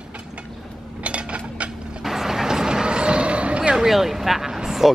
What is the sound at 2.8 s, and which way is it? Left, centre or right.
Vehicle, right.